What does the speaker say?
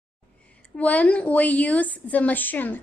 When we use the machine,